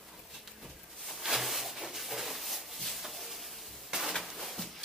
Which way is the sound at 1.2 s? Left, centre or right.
Centre.